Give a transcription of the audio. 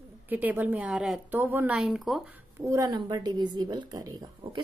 के टेबल में आ रहा है तो वो 9 को पूरा नंबर डिविजिबल करेगा। ओके।